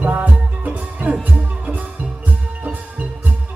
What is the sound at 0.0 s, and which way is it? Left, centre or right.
Music, right.